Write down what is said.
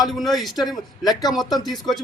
ఉన్నాయో హిస్టరీ లెక్క మొత్తం తీసుకొచ్చి.